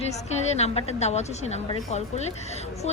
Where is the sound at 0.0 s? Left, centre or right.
Left.